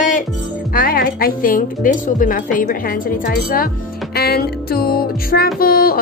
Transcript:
But I think this will be my favorite hand sanitizer. And to travel.